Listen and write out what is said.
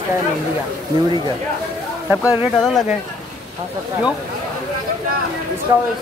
न्यूरी का। सबका रेट अलग अलग है। हाँ, सबका। क्यों? इसका।